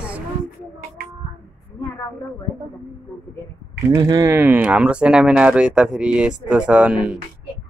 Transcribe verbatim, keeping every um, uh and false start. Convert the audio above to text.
हाम्रो सेनामेनाहरू यता फेरि यस्तो छन्।